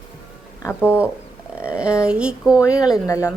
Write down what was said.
അപ്പോൾ ഈ കോഴികളുണ്ടല്ലോ,